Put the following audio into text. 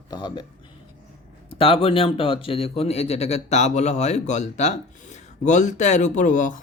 হবে। তারপর নিয়মটা হচ্ছে দেখুন, এই যেটাকে তা বলা হয় গলতা, গলতা এর উপর।